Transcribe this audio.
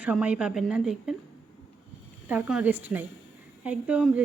সময় পাবেন না, দেখবেন তার কোনো রেস্ট নাই, একদম।